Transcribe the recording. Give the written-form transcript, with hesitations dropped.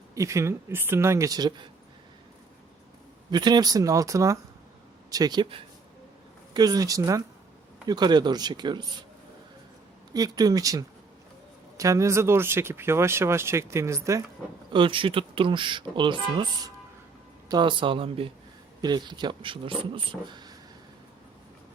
İpinin üstünden geçirip bütün hepsinin altına çekip gözün içinden yukarıya doğru çekiyoruz. İlk düğüm için kendinize doğru çekip yavaş yavaş çektiğinizde ölçüyü tutturmuş olursunuz. Daha sağlam bir bileklik yapmış olursunuz.